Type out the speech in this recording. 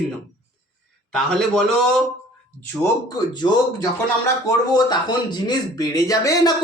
তাহলে বলো, যোগ যোগ যখন আমরা করব তখন জিনিস বেড়ে যাবে না?